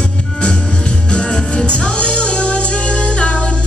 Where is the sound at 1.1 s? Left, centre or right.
Left.